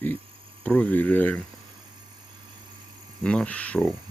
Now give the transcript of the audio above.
І провіряємо наш шов.